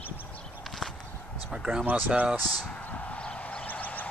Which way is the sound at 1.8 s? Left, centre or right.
Right.